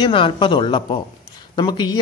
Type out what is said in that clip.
40 ഉള്ളപ്പോൾ നമുക്ക് ഈ